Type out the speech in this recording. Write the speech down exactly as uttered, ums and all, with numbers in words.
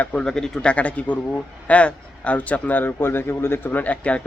কোয়েল পাখির একটু ডাকাডাকি করবো, হ্যাঁ। আর হচ্ছে আপনার কোয়েল পাখিগুলো দেখতে পারেন একটা আরেকটা।